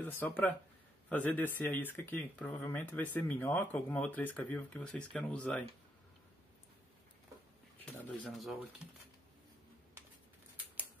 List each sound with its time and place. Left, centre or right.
0.0 s speech: centre
7.8 s speech: centre